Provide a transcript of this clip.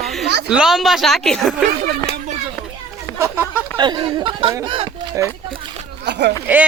লম্বা শাকিল। এ।